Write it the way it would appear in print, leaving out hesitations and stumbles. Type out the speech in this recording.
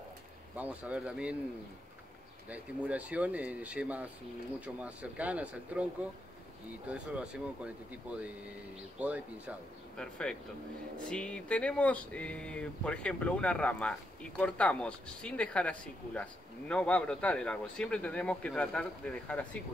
Vamos a ver también la estimulación en yemas mucho más cercanas al tronco y todo eso lo hacemos con este tipo de poda y pinzado. Perfecto. Si tenemos, por ejemplo, una rama y cortamos sin dejar acículas, no va a brotar el árbol. Siempre tendremos que tratar de dejar acículas.